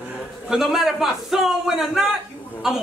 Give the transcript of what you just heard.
Cause no matter if my son win or not, I'm gonna